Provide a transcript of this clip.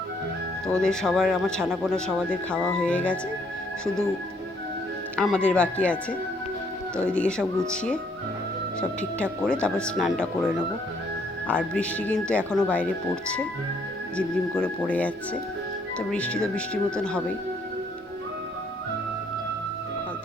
তো ওদের সবার, আমার ছানাপোনা সবাদের খাওয়া হয়ে গেছে, শুধু আমাদের বাকি আছে। তো ওইদিকে সব গুছিয়ে সব ঠিকঠাক করে তারপর স্নানটা করে নেবো। আর বৃষ্টি কিন্তু এখনও বাইরে পড়ছে, ঝিমঝিম করে পড়ে যাচ্ছে। তো বৃষ্টি তো বৃষ্টির মতন হবেই।